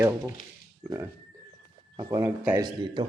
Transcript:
Ako. Ako nag-tiles dito.